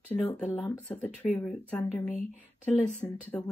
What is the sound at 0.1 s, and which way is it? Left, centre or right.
Speech, centre.